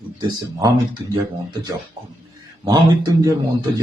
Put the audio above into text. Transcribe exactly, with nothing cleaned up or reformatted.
উদ্দেশ্যে মহামৃত্যুঞ্জয় মন্ত্র জপ করুন। মহামৃত্যুঞ্জয় মন্ত্র।